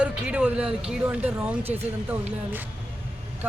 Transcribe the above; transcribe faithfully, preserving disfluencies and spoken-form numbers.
కీడు వదిలేయాలి. కీడు అంటే రాంగ్ చేసేదంతా వదిలేయాలి.